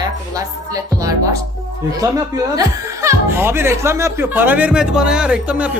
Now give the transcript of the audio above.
Ayakkabılar, stilettolar var. Reklam yapıyor ya. Abi reklam yapıyor. Para vermedi bana ya, reklam yapıyor.